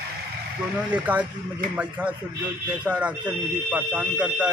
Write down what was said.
तो उन्होंने कहा कि मुझे महिषासुर जैसा राक्षस मुझे परेशान करता है।